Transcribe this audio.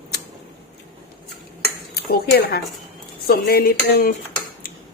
โอเคละค่ะ ส้มแน่นิดนึง